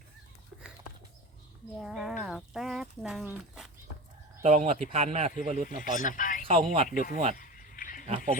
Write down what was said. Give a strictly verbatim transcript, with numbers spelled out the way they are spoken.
เดี๋ยวแป๊บหนึ่ง แต่ว่างวดที่ผ่านมาถือว่าหลุดเนาะพอเนาะเข้างวดหลุดงวด อ่ะผม